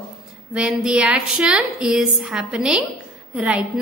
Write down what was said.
When the action is happening right.